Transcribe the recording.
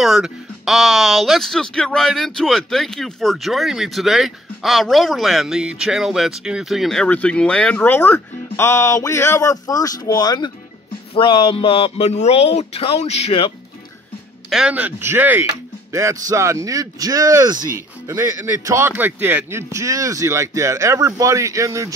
Let's just get right into it. Thank you for joining me today. Roverland, the channel that's anything and everything Land Rover. We have our first one from Monroe Township, NJ. That's New Jersey. And they talk like that, New Jersey like that. Everybody in New